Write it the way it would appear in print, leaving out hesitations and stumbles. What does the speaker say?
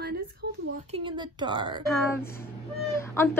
Mine is called Walking in the Dark. I have on